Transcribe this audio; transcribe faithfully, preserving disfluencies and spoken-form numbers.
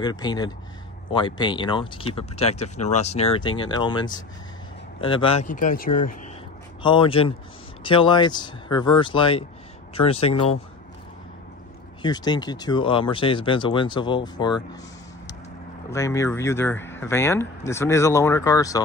Get it painted white paint, you know, to keep it protected from the rust and everything and elements. In the back, you got your halogen tail lights, reverse light, turn signal. Huge thank you to uh, Mercedes-Benz of Wentzville for letting me review their van. This one is a loaner car, so.